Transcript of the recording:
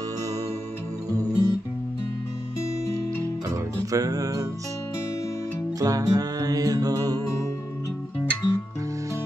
Oh, the birds fly home.